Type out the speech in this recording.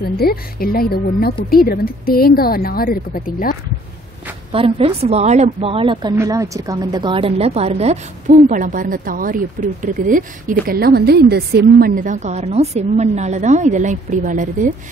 வந்து எல்லாம் இதை ஒன்றா கூட்டி இதில் வந்து தேங்காய் நார் இருக்குது பார்த்தீங்களா? பாருங்க ஃப்ரெண்ட்ஸ், வாழை கண்ணுலாம் வச்சுருக்காங்க இந்த கார்டனில். பாருங்க, பூம்பழம் பாருங்க, தார் எப்படி விட்டுருக்குது. இதுக்கெல்லாம் வந்து இந்த செம்மண்ணு தான் காரணம். செம்மண்ணால தான் இதெல்லாம் இப்படி வளருது.